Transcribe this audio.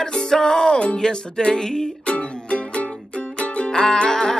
A song yesterday. I